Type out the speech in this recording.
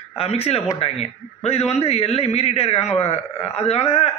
மிக்சியில் போட்டாங்க. இது வந்து எல்லை மீறிட்டே இருக்காங்க. அதனால.